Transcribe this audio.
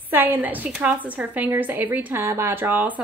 Saying that she crosses her fingers every time I draw. So